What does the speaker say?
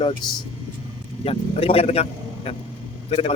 Lods. Yan. Yan. Yan.